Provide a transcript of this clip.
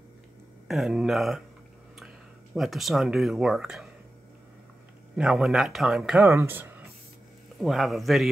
And let the sun do the work. Now when that time comes, we'll have a video.